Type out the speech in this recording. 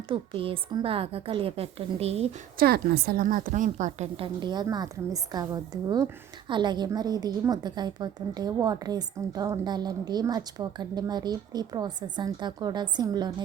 ఉప్పు వేసుకుని బాగా కలియపెట్టండి. చాట్ మసాలా మాత్రం ఇంపార్టెంట్ అండి, అది మాత్రం మిస్ కావద్దు. అలాగే మరి ఇది ముద్దగా అయిపోతుంటే వాటర్ వేసుకుంటూ ఉండాలండి, మర్చిపోకండి. మరి ఈ ప్రాసెస్ అంతా కూడా సిమ్లోనే.